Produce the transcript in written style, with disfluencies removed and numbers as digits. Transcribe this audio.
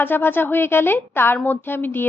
ভাজা ভাজা হয়ে গেলে তার মধ্যে আমি দিয়ে